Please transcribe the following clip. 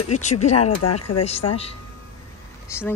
Üçü bir arada arkadaşlar. Şunun.